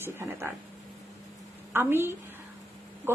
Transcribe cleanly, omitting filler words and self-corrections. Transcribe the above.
সেখানে তার। আমি।